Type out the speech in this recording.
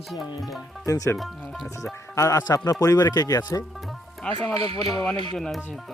আমি এটা। চিনছেন? হ্যাঁ। আচ্ছা আচ্ছা। আচ্ছা, আপনার পরিবারে কে কে আছে? আছে, আমাদের পরিবার অনেকজন আছে তো।